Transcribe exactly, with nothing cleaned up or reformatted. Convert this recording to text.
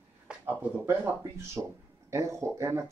Από εδώ πέρα πίσω έχω ένα.